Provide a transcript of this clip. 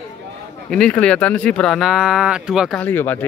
Ini kelihatan sih beranak dua kali ya Pak De.